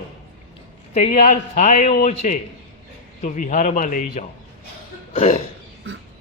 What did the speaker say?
તૈયાર થાય એવો છે તો વિહારમાં લઈ જાઓ.